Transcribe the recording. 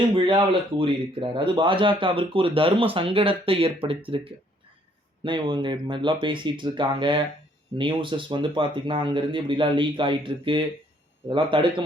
விழாவில் கூறியிருக்கிறார். அது பாஜகவிற்கு ஒரு தர்ம சங்கடத்தை ஏற்படுத்தியிருக்கு. என்ன இவங்க இப்படிலாம் பேசிட்டு இருக்காங்க, நியூஸஸ் வந்து பார்த்தீங்கன்னா அங்கேருந்து இப்படிலாம் லீக் ஆகிட்டு இருக்கு, இதெல்லாம் தடுக்க.